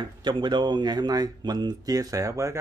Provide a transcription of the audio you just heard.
Trong video ngày hôm nay mình chia sẻ với các